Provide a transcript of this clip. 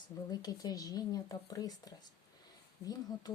Велике тяжіння та пристрасть. Він готовий.